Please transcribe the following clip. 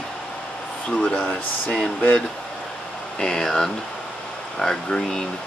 Fluidized sand bed and our green